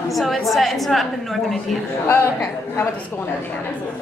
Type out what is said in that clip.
So it's up in northern Indiana. Oh, okay. I went to school in Indiana.